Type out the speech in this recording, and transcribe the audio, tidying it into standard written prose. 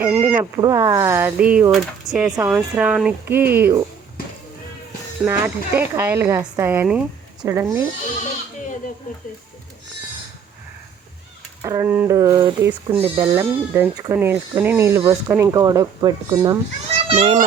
ఎండినప్పుడు అది వచ్చే సంవత్సరానికి నాటితే కాయలు కాస్తాయని. చూడండి, రెండు తీసుకుంది బెల్లం దంచుకొని వేసుకొని నీళ్ళు పోసుకొని ఇంకా ఉడక పెట్టుకున్నాం మేము.